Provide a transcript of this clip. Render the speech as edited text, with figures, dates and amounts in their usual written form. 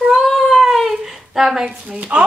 Cry. That makes me feel